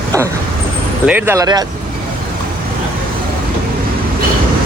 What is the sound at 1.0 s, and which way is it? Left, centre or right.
Speech, centre.